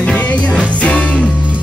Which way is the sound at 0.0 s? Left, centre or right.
Left.